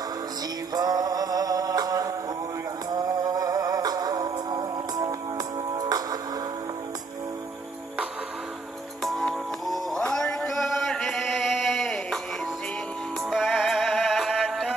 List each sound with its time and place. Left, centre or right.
0.7 s music: right
9.0 s music: centre
10.1 s a sound: centre
13.2 s music: centre